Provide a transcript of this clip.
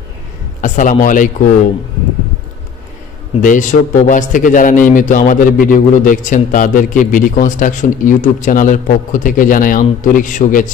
আসসালামু আলাইকুম। দেশ ও প্রবাস থেকে যারা নিয়মিত আমাদের ভিডিওগুলো দেখছেন তাদেরকে বিডি কনস্ট্রাকশন ইউটিউব চ্যানেলের পক্ষ থেকে জানাই আন্তরিক শুভেচ্ছা।